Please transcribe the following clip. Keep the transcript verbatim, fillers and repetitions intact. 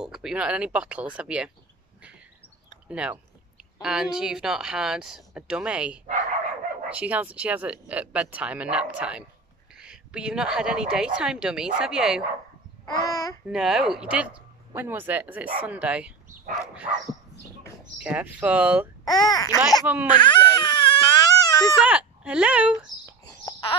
But you've not had any bottles, have you? No. And you've not had a dummy. She has she has it at bedtime and nap time. But you've not had any daytime dummies, have you? No. You did. When was it? Was it Sunday? Careful. You might have on Monday. Who's that? Hello?